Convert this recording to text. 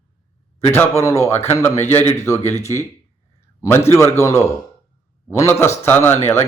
పిఠాపురంలో అఖండ మెజారిటీతో గెలిచి మంత్రివర్గంలో ఉన్నత స్థానాన్ని.